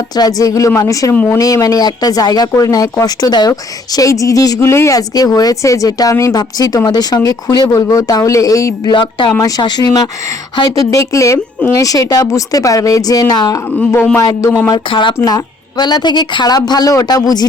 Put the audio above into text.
যেগুলো মানুষের মনে মানে একটা জায়গা করে নেয় কষ্টদায়ক, সেই জিনিসগুলোই আজকে হয়েছে, যেটা আমি ভাবছি তোমাদের সঙ্গে খুলে বলবো। তাহলে এই ব্লগটা আমার শাশুড়ি মা হয়তো দেখলে সেটা বুঝতে পারবে যে না, বৌমা একদম আমার খারাপ না। বেলা থেকে খারাপ ভালো ওটা বুঝি।